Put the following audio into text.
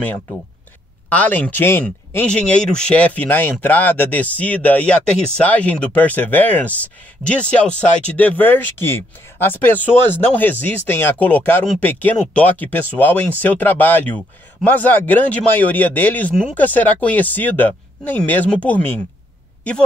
Allen Chen, engenheiro-chefe na entrada, descida e aterrissagem do Perseverance, disse ao site The Verge que as pessoas não resistem a colocar um pequeno toque pessoal em seu trabalho, mas a grande maioria deles nunca será conhecida, nem mesmo por mim. E